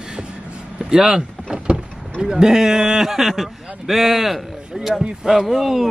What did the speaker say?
Yeah. Damn. Damn. Bro, move.